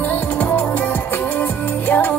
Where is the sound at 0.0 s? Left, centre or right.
Left.